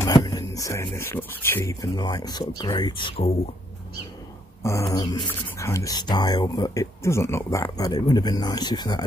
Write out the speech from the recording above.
Moaning, saying this looks cheap and like sort of grade school kind of style, but it doesn't look that bad. It would have been nice if that